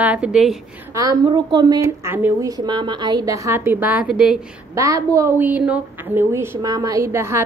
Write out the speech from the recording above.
Birthday. Murkomen amewish Mama Ida happy birthday. Babu Owino amewish Mama Ida happy.